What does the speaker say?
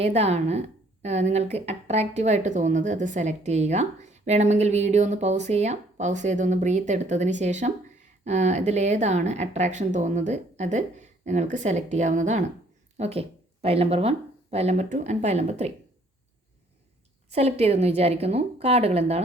ഏതാണ് നിങ്ങൾക്ക് അട്രാക്റ്റീവായിട്ട് തോന്നുന്നത് അത് സെലക്ട് ചെയ്യുക. വേണമെങ്കിൽ വീഡിയോ ഒന്ന് പൗസ് ചെയ്യാം. പൗസ് ചെയ്തൊന്ന് ബ്രീത്ത് എടുത്തതിന് ശേഷം ഇതിലേതാണ് അട്രാക്ഷൻ തോന്നുന്നത് അത് നിങ്ങൾക്ക് സെലക്ട് ചെയ്യാവുന്നതാണ്. Okay, pile number 1, pile number 2 and pile number 3 select ചെയ്തെന്ന് വിചാരിക്കുന്നു. കാർഡുകൾ എന്താണ്?